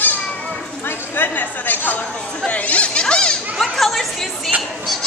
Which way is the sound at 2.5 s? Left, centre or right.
Left.